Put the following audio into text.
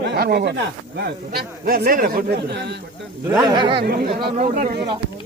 లేదురా, కొట్టలేదు.